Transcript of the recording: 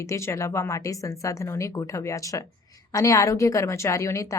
રીતે ચલાવવા માટે સંસાધનોને ગોઠવ્યા છે અને આરોગ્ય કર્મચારીઓને.